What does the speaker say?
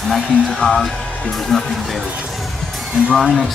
When I came to Oz, there was nothing available. And Brian X.